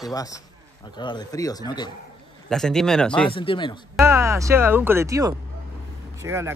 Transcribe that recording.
Te vas a cagar de frío, sino que la sentís menos, sí. Vas a sentir menos. Ah, ¿llega algún colectivo? Llega la